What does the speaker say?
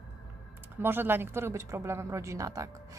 Może dla niektórych być problemem rodzina, tak.